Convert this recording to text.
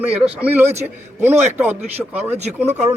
এরা সামিল হয়েছে কোনো একটা অদৃশ্য কারণে, যে কোনো কারণে।